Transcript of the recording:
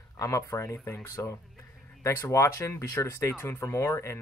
I'm up for anything. So thanks for watching. Be sure to stay tuned for more, and